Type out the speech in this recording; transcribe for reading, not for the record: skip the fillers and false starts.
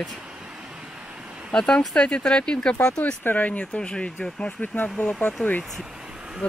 А там, кстати, тропинка по той стороне тоже идет. Может быть, надо было по той идти.